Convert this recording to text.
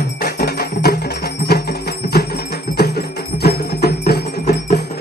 (no speech)